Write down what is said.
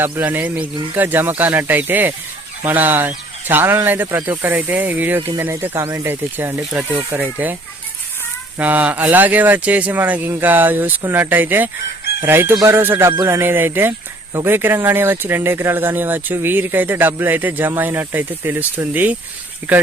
డబ్బులు అనేది మీకు ఇంకా జమ కానట్టయితే మన ఛానల్ అయితే ప్రతి ఒక్కరైతే వీడియో కిందనైతే కామెంట్ అయితే చేయండి ప్రతి ఒక్కరైతే. అలాగే వచ్చేసి మనకి ఇంకా చూసుకున్నట్టయితే రైతు భరోసా డబ్బులు అనేది అయితే 1 ఎకరం కానివ్వచ్చు, 2 ఎకరాలు కానివ్వచ్చు, వీరికైతే డబ్బులు అయితే జమ అయినట్టయితే తెలుస్తుంది. ఇక్కడ.